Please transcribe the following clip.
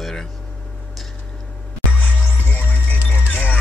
Later.